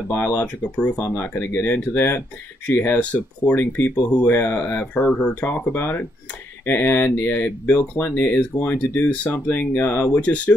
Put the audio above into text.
Biological proof. I'm not going to get into that. She has supporting people who have heard her talk about it. And Bill Clinton is going to do something which is stupid.